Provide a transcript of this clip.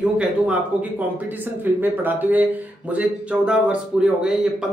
यूं कह दूं आपको कि कंपटीशन फील्ड में पढ़ाते हुए मुझे 14 वर्ष पूरे हो गए, ये।